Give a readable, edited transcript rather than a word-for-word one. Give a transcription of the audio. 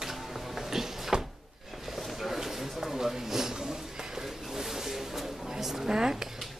Here's the back.